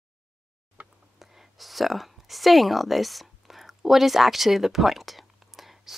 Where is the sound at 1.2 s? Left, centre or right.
Centre.